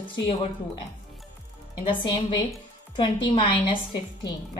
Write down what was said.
3 over 2f. In the same way, 20 minus 15.